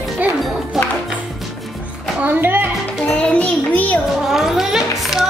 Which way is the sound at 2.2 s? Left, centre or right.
Right.